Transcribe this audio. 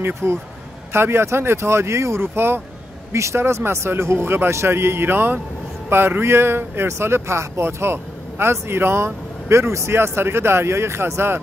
پور. طبیعتاً اتحادیه اروپا بیشتر از مسائل حقوق بشری ایران بر روی ارسال پهپادها از ایران به روسیه از طریق دریای خزر.